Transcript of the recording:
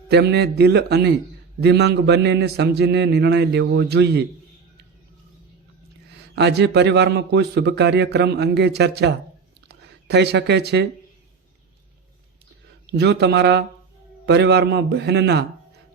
તેમને દિલ અને દિમાગ બંનેને સમજીને નિર્ણય લેવો જોઈએ. આજે પરિવારમાં કોઈ શુભ કાર્યક્રમ અંગે ચર્ચા થઈ શકે છે. જો તમારા પરિવારમાં બહેનના